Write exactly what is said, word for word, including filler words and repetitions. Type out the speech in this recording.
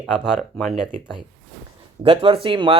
आभार मानण्यात येत आहे. गतवर्षी मार्च.